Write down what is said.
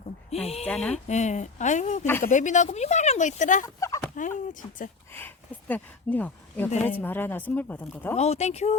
나 있잖아. 예. 아유, 그러니까 매비나고 이만한 거 있더라. 아유, 진짜. 니가 이거 네. 그러지 마라. 나 선물 받은 거다. 어우, thank you.